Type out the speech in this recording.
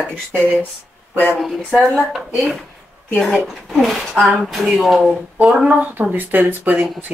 Que ustedes puedan utilizarla, y tiene un amplio horno donde ustedes pueden cocinar.